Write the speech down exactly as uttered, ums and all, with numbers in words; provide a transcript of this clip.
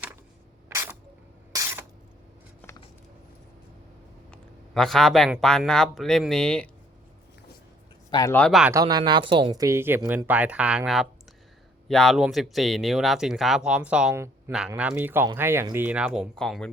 ราคาแบ่งปันนะครับ เล่มนี้ แปดร้อย บาทเท่านั้นนะครับ ส่งฟรีเก็บเงินปลายทางนะครับ ยาวรวม สิบสี่ นิ้วนะครับ สินค้าพร้อมซองหนังนะ มีกล่องให้อย่างดีนะครับผมกล่องเป็น